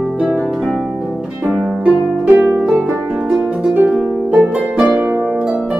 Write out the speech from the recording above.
(no speech)